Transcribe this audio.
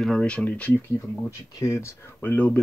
Generation, the Chief Keef and Gucci Kids, with a little bit.